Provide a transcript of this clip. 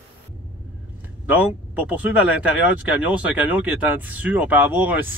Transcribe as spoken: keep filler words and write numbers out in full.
Donc, pour poursuivre à l'intérieur du camion, c'est un camion qui est en tissu. On peut avoir un